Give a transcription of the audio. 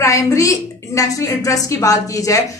Primary national interest की बात की जाए।